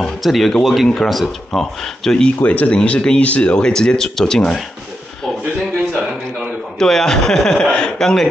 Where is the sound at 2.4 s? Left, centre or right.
Left.